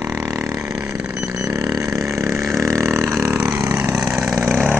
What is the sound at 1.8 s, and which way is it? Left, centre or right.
Vehicle, right.